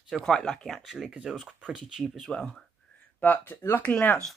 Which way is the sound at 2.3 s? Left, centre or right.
Centre.